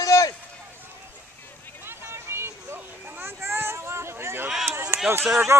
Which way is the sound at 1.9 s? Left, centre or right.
Right.